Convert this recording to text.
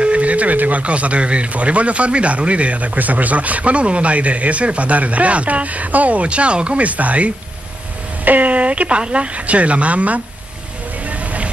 Evidentemente qualcosa deve venire fuori. Voglio farmi dare un'idea da questa persona. Quando uno non ha idee, se le fa dare dagli altri. Oh, ciao, come stai? Chi parla? C'è la mamma?